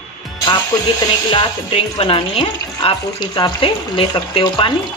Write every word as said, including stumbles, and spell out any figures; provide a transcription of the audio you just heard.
आपको जितने गिलास ड्रिंक बनानी है आप उस हिसाब से ले सकते हो पानी।